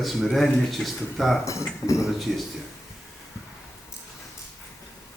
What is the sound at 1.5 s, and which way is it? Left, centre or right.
Speech, left.